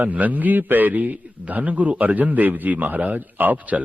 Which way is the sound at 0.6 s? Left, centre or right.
Right.